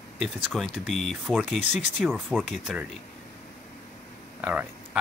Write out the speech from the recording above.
If it's going to be 4K 60 or 4K 30. All right.